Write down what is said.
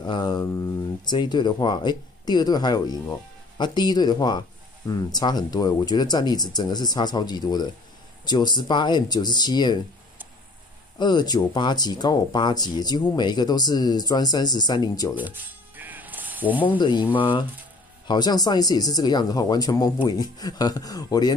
这一队的话，哎，第二队还有赢哦。啊，第一队的话，差很多哎，我觉得战力整个是差超级多的，98M、97M、298级，高我8级，几乎每一个都是专30、309的。我蒙得赢吗？好像上一次也是这个样子哈，完全蒙不赢，我连。